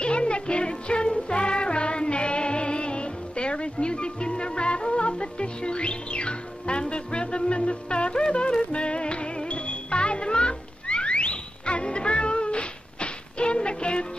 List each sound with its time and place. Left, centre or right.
0.0 s music: left